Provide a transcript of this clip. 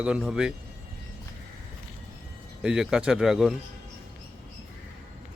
Dragon হবে, এই যে কাঁচা ড্রাগন।